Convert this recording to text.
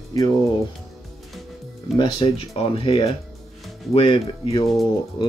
Your message on here with your